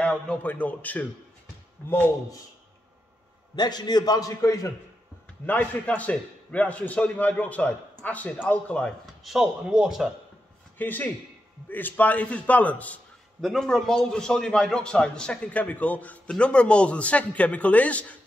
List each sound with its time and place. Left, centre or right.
0.0 s a man's voice: centre
3.5 s a man's voice: left
4.4 s a man's voice: left
5.5 s a man's voice: centre
9.2 s speech: centre
10.8 s a man's voice: left
13.4 s a man's voice: centre